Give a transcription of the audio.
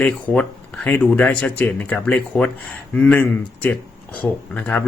เลขโค้ดให้ดูได้ชัดเจนนะครับเลขโค้ด176นะครับ